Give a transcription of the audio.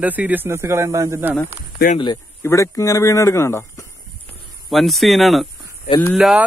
Seriousness കളയണ്ടെന്ന് വെച്ചിട്ടാണ്. ഇത് കണ്ടില്ലേ, ഇവിടെ ഇങ്ങനെ വീണെടുക്കണുണ്ടോ, വൻ സീനാണ്. എല്ലാ